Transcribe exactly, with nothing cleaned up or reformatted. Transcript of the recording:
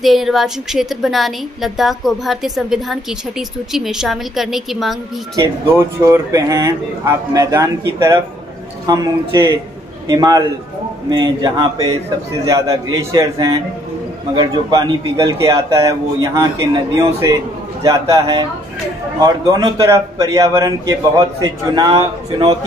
निर्वाचन क्षेत्र बनाने, लद्दाख को भारतीय संविधान की छठी सूची में शामिल करने की मांग भी की। के दो छोर पे हैं, आप मैदान की तरफ, हम ऊंचे हिमाल में जहाँ पे सबसे ज़्यादा ग्लेशियर्स हैं, मगर जो पानी पिघल के आता है वो यहाँ के नदियों से जाता है और दोनों तरफ पर्यावरण के बहुत से चुनाव चुनौती।